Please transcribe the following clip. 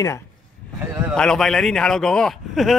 A los bailarines, a los gogós.